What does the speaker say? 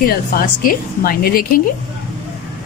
अल्फाज के मायने देखेंगे।